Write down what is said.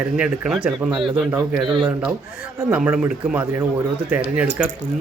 തിരഞ്ഞെടുക്കണം. ചിലപ്പോൾ നല്ലതുണ്ടാവും, കേടുള്ളതുണ്ടാവും. അത് നമ്മുടെ മിടുക്ക് മാതിരിയാണ്. ഓരോരുത്തർ തിരഞ്ഞെടുക്കുക.